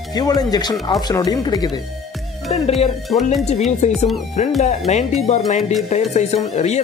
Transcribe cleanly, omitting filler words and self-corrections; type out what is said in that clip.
Fuel injection ஆப்ஷனோடையும் கிடைக்குது. Front and rear 12 inch wheel சைஸும், ஃப்ரண்ட்ல 90/90 டயர் சைஸும், ரியர்.